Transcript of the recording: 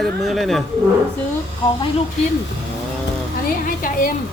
เต็มมือเลยเนี่ย ซื้อของมาให้ลูกกิน อันนี้ให้จ่าเอ็ม